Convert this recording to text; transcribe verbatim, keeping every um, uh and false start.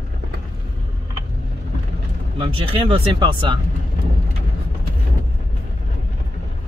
ממשיכים ועושים פרסה.